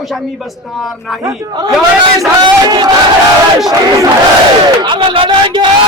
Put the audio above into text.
आम्ही बसणार नाही. अरे लढेंगे.